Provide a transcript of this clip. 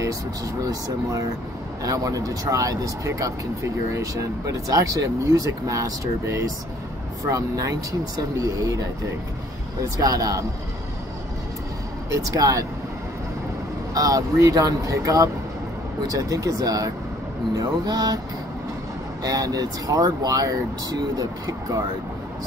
Bass, which is really similar, and I wanted to try this pickup configuration, but it's actually a Musicmaster bass from 1978, I think. But it's got a redone pickup, which I think is a Novak, and it's hardwired to the pick guard.